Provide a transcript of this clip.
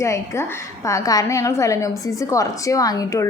അയക്കുക. കാരണം ഞങ്ങൾ ഫെലനോപ്സിസ് കുറച്ചേ വാങ്ങിയിട്ടുള്ളൂ.